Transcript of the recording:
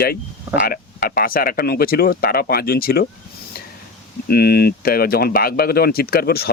যাই। আর আর পাশে আর একটা নৌকো ছিল, তারাও পাঁচজন ছিল। তা যখন বাঘ বাঘ যখন চিৎকার করে।